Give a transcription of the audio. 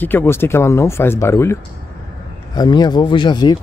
Que eu gostei que ela não faz barulho. A minha Volvo já veio.